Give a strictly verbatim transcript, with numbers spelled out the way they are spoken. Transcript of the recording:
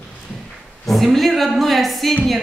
Земли родной осенняя.